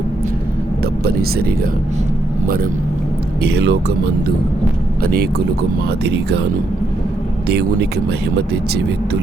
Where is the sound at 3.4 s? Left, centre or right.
Right.